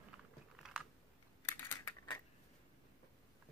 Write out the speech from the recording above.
(no speech)